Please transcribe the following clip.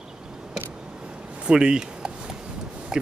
Fully.